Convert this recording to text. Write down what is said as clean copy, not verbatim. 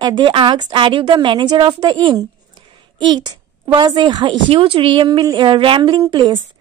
They asked, "Are you the manager of the inn?" It was a huge rambling place.